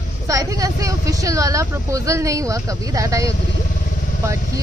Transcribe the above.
So I think ऐसे official वाला proposal नहीं हुआ कभी, that I agree, but he